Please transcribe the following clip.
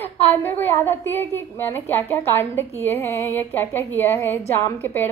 आज मेरे को याद आती है कि मैंने क्या क्या कांड किए हैं या क्या क्या किया है। जाम के पेड़।